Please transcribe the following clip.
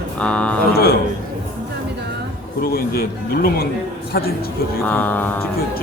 아. 터져요. 그리고 이제 누르면 사진 찍혀지고 아. 찍혀.